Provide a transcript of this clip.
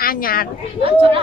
Anyar.